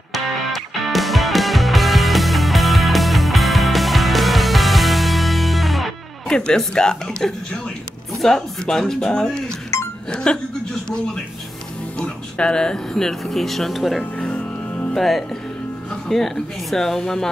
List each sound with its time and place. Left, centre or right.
0.1 s music: centre
6.2 s speech: centre
12.0 s speech: centre
14.1 s music: left
15.0 s speech: centre